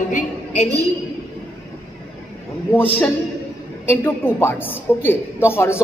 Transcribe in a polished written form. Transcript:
Any motion into two parts. Okay, the horizontal.